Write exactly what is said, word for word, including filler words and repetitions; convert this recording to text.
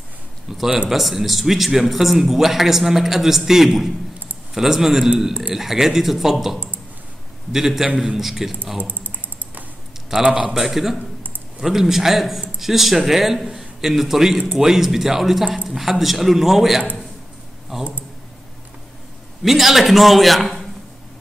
نطير بس ان ال switch بيبقى متخزن جواه حاجة اسمها MAC address table، فلازم ال- الحاجات دي تتفضى، دي اللي بتعمل المشكلة اهو. تعالى ابعت بقى كده، الراجل مش عارف شيء شغال ان الطريق الكويس بتاعه اللي تحت، محدش قاله ان هو وقع اهو. مين قالك ان هو وقع؟